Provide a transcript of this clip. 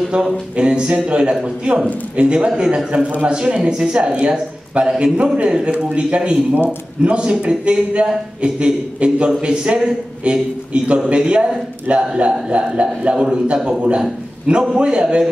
En el centro de la cuestión, el debate de las transformaciones necesarias para que en nombre del republicanismo no se pretenda entorpecer y torpedear la voluntad popular. No puede haber